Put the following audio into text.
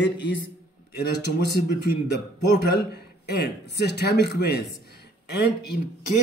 There is anastomosis between the portal and systemic veins, and in